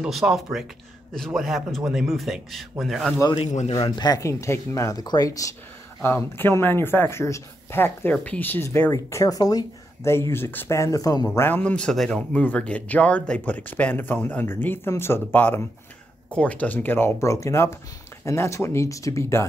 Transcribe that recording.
Soft brick, this is what happens when they move things, when they're unloading, when they're unpacking, taking them out of the crates. The kiln manufacturers pack their pieces very carefully. They use Expandafoam around them so they don't move or get jarred. They put Expandafoam underneath them so the bottom course doesn't get all broken up. And that's what needs to be done.